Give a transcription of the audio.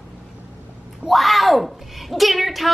Wow! Dinner time!